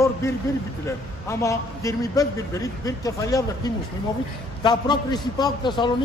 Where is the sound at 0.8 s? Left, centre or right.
Centre.